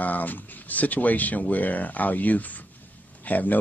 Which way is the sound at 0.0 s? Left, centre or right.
Left.